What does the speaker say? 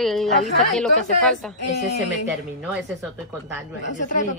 La lista qué es lo que hace falta. Ese se me terminó, ese se lo estoy contando. Usted trae.